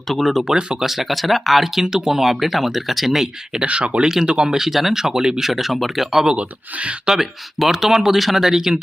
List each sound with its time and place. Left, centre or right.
0.1 s speech: centre
0.8 s speech: centre
3.7 s speech: right
4.3 s speech: right
4.6 s speech: centre
5.0 s speech: right
5.4 s speech: centre
7.1 s speech: centre
8.1 s speech: centre
8.4 s speech: centre